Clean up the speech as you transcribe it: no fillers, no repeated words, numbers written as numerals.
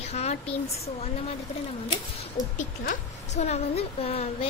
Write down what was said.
ஹார்டின்ஸ், so அந்த மாதிரி கூட நம்ம வந்து ஒட்டிக்கலாம். ஸோ நான் வந்து